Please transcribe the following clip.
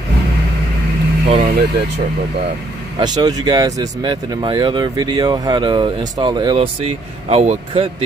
Hold on, let that truck go by. I showed you guys this method in my other video, how to install the LOC. I will cut